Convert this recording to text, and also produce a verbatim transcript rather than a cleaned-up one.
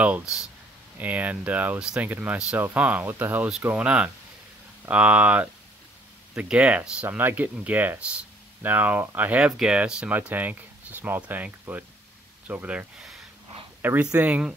Welds. And uh, I was thinking to myself, huh, what the hell is going on? Uh, the gas. I'm not getting gas. Now, I have gas in my tank. It's a small tank, but it's over there. Everything